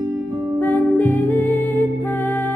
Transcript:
반듯한.